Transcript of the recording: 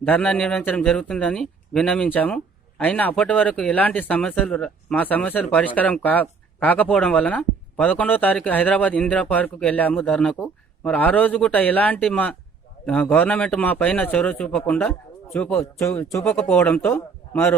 ధర్నా నిర్వహించడం జరుగుతుందని విన్నవించాము. అయినా అప్పటి వరకు ఎలాంటి సమస్యలు మా సమస్యలు పరిష్కారం కాకపోవడం వలన 11వ తారీఖు హైదరాబాద్ ఇందిరా పార్కుకు వెళ్ళాము ధర్నాకు. మరి ఆ రోజు కూడా ఎలాంటి మా గవర్నమెంట్ మా పైన చొరవ చూపకపోవడంతో మరి.